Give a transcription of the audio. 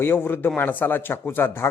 वयोवृद्ध माणसाला चाकूचा धाक.